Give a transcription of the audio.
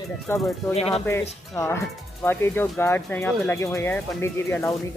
सब। तो यहाँ पे हाँ, बाकी जो गार्ड्स हैं यहाँ पे लगे हुए हैं, पंडित जी भी अलाउ नहीं।